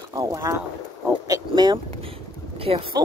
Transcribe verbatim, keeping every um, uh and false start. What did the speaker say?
Oh, wow. Oh, hey, ma'am. Careful.